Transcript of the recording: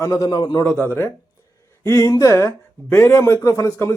ಅನ್ನೋದನ್ನ ನೋಡೋದಾದ್ರೆ, ಈ ಹಿಂದೆ ಬೇರೆ micro finance company.